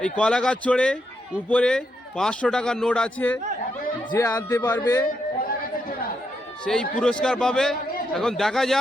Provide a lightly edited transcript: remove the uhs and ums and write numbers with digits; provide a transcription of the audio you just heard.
এই কলা গাছ চড়ে উপরে 500 টাকার নোট আছে, যে আনতে পারবে সেই পুরস্কার পাবে। এখন দেখা যাক।